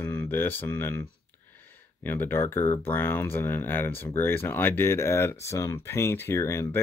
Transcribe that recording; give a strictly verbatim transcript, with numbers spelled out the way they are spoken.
And this, and then, you know, the darker browns, and then adding some grays. Now I did add some paint here and there.